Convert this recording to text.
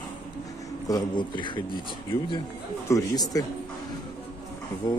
Куда будут приходить люди, туристы.